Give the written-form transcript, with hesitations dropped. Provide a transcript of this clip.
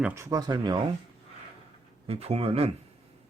추가 설명 여기 보면은.